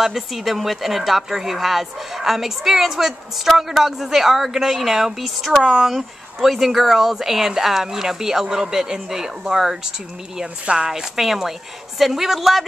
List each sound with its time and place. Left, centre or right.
0.0 s speech: centre
10.6 s a woman's voice: right
10.9 s speech: centre